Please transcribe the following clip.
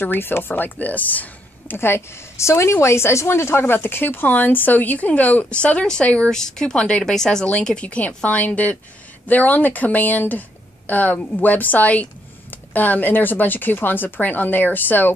A refill for like this. Okay, so anyways, I just wanted to talk about the coupons. So you can go, Southern Savers coupon database has a link if you can't find it. They're on the Command website, and there's a bunch of coupons to print on there. So.